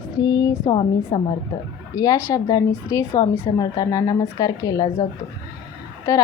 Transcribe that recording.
श्री स्वामी समर्थ या शब्दांनी श्री स्वामी समर्थांना नमस्कार केला जातो. तर.